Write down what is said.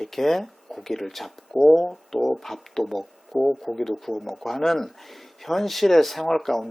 이렇게 고기를 잡고 또 밥도 먹고 고기도 구워 먹고 하는 현실의 생활 가운데.